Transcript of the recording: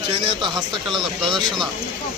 చేనేత హస్తకళల ప్రదర్శన.